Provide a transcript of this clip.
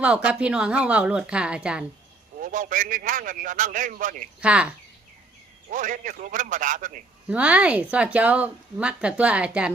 เว้ากับพี่น้องเฮาเว้าโลดค่ะอาจารย์ โอ้เว้าไปในทางอันนั้นเลยแม่นบ่นี่ ค่ะ โอ้เฮ็ดยโสบ่ธรรมดาตัวนี้ น้อยซอเจ้ามักแต่ตัวอาจารย์